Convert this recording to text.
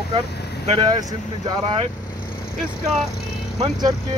होकर दरियाए सिंध में जा रहा है। इसका मंचर के।